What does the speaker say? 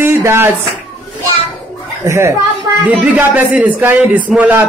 See that the bigger person is carrying the smaller.